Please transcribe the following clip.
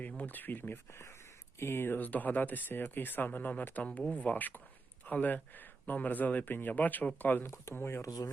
І мультфільмів. І здогадатися, який саме номер там був, важко. Але номер за липень я бачив обкладинку, тому я розумію.